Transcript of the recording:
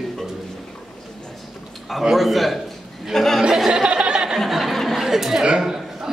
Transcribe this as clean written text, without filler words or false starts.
I'm worth that. Yeah.